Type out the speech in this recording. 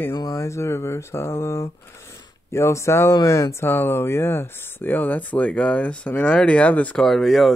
Eliza, reverse holo. Yo, Salamence holo, yes. Yo, that's lit, guys. I mean, I already have this card, but yo,